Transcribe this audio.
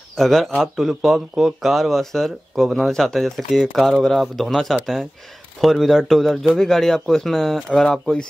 अगर आप टुल्लू पंप को कार वॉशर को बनाना चाहते हैं, जैसे कि कार वगैरह आप धोना चाहते हैं, 4 व्हीलर 2 व्हीलर जो भी गाड़ी आपको इसमें अगर आपको इस।